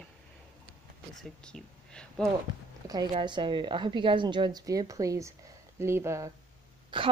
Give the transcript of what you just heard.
They're so cute. Well, okay guys, so I hope you guys enjoyed this video. Please leave a